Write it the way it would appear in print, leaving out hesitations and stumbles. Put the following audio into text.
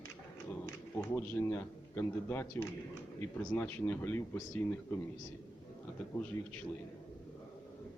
Погодження кандидатів і призначення голів постійних комісій, а також їх членів.